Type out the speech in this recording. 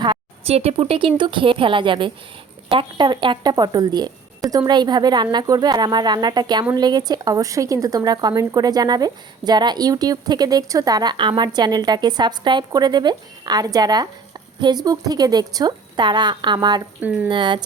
চেটে পুটে কিন্তু খেয়ে ফেলা যাবে একটা একটা পটল দিয়ে। তো তোমরা এইভাবে রান্না করবে। আর আমার রান্নাটা কেমন লেগেছে অবশ্যই কিন্তু তোমরা কমেন্ট করে জানাবে। যারা ইউটিউব থেকে দেখছো তারা আমার চ্যানেলটাকে সাবস্ক্রাইব করে দেবে, আর যারা ফেসবুক থেকে দেখছো তারা আমার।